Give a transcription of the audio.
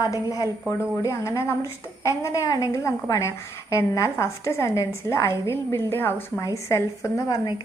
ആരെങ്കിലും ഹെൽപ്പോട് കൂടി, അങ്ങനെ നമ്മുടെ ഇഷ്ടം എങ്ങനെയാണെങ്കിലും നമുക്ക് പണിയാം. എന്നാൽ first സെൻറ്റൻസിൽ "I will build a house myself" എന്ന് പറഞ്ഞിരിക്കുന്നത്.